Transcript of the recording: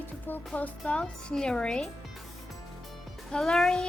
Beautiful coastal scenery. Kalari.